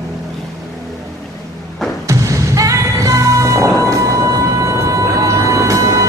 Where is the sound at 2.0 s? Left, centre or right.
Right.